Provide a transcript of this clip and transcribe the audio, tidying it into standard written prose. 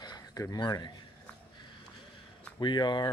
Good morning. We are